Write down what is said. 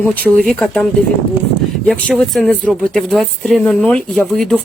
Чоловіка там, де він був. Якщо ви це не зробите в 23:00, я вийду в